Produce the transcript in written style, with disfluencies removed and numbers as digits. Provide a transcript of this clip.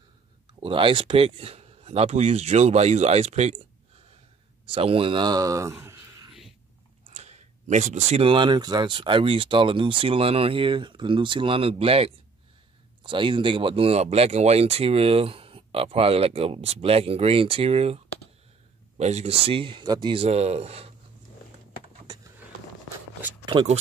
with an ice pick. A lot of people use drills, but I use an ice pick. So I won't mess up the seating liner, because I reinstalled a new seating liner on here. Put a new seating liner black. So I even think about doing a black and white interior, or probably like a black and gray interior. But as you can see, got these twinkle.